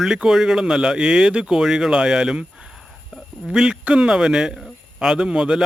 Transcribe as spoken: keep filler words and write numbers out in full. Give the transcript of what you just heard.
പുള്ളിക്കോഴികളെന്നല്ല, ഏത് കോഴികളായാലും വിൽക്കുന്നവന് അത് മുതലാ.